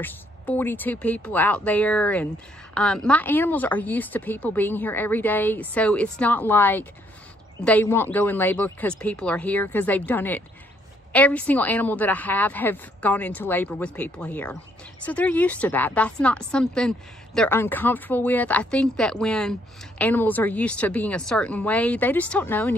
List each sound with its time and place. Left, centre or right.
0.0 s a woman's voice: centre